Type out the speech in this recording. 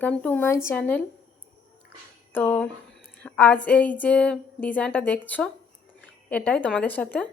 Welcome to my channel. তো আজ এই যে ডিজাইনটা দেখছো, এটাই তোমাদের সাথে।